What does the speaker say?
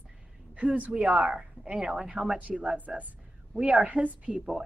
whose we are, and how much he loves us. We are his people.